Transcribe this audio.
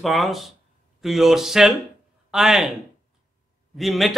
Response to your cell, and the